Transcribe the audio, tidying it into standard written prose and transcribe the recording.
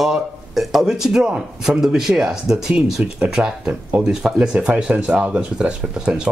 Are withdrawn from the Vishayas, the themes which attract them, all these, let's say, five sense organs with respect to sense